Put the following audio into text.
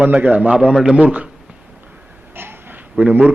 ન કહેવાય. મહાબ્રાહ્મણ એટલે મૂર્ખ. કોઈને મૂર્ખ.